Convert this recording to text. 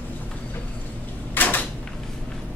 (no speech)